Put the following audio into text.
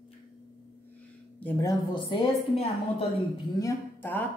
Lembrando vocês que minha mão tá limpinha, tá?